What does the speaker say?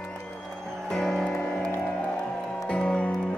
(no speech)